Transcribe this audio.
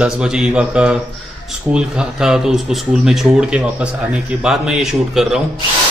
10 बजे ईवा का स्कूल था तो उसको स्कूल में छोड़ के वापस आने के बाद मैं ये शूट कर रहा हूँ।